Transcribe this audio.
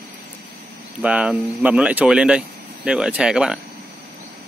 Và mầm nó lại trồi lên đây. Đây gọi là chè các bạn ạ.